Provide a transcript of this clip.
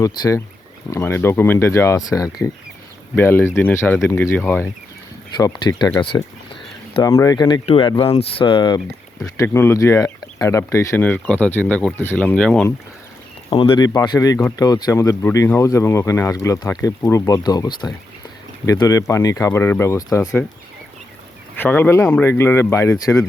হচ্ছে, মানে ডকুমেন্টে যা আছে আর কি, 42 দিনে 3.5 কেজি হয়, সব ঠিকঠাক আছে। তো আমরা এখানে একটু অ্যাডভান্স টেকনোলজি অ্যাডাপ্টেশনের কথা চিন্তা করতেছিলাম। যেমন আমাদের এই পাশের এই ঘরটা হচ্ছে আমাদের ব্রুডিং হাউস এবং ওখানে হাঁসগুলো থাকে পুরো বদ্ধ অবস্থায়, ভেতরে পানি খাবারের ব্যবস্থা আছে। সকালবেলা আমরা এগুলোর বাইরে ছেড়ে দিই।